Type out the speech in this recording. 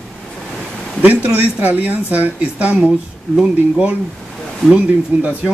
Dentro de esta alianza estamos Lundin Gold, Lundin Fundación.